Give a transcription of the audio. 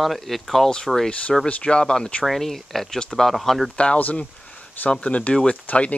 On it, it calls for a service job on the tranny at just about 100,000. Something to do with tightening.